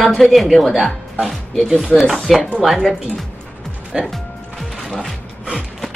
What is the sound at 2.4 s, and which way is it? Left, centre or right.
Speech, centre.